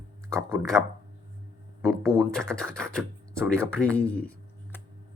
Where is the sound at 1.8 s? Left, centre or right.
Centre.